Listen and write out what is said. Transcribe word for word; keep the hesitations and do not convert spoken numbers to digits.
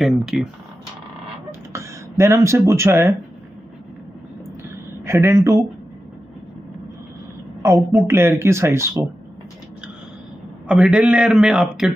Ten की। Then हमसे पूछा है hidden to output layer की साइज को। अब हिडन लेयर में आपके।